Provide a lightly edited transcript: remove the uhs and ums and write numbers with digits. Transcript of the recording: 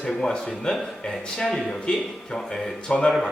제공할 수 있는 치안 인력이 전화를.